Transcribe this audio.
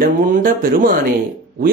இடமுண்ட பெருமானே.